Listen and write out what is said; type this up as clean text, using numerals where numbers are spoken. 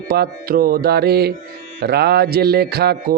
পাত্র দ্বারে রাজ লেখা।